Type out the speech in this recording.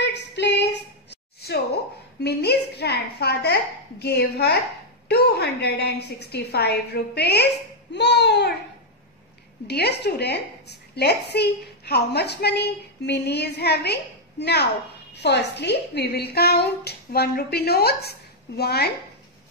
Place. So, Mini's grandfather gave her 265 rupees more. Dear students, let's see how much money Mini is having now. Firstly, we will count 1 rupee notes. 1,